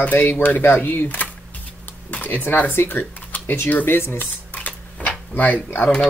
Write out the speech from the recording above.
They worried about you. It's not a secret. It's your business. Like, I don't know.